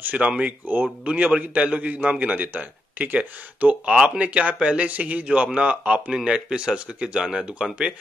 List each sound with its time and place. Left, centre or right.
0.0 s a man's voice: right
3.9 s speech: centre
4.2 s a man's voice: right
6.1 s speech: right